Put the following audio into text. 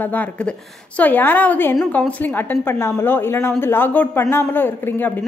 தான் இருக்குது. ஸோ யாராவது இன்னும் கவுன்சிலிங் அட்டன் பண்ணாமலோ இல்லைனா வந்து லாக் அவுட் பண்ணாமலோ இருக்கிறீங்க அப்படின்னா.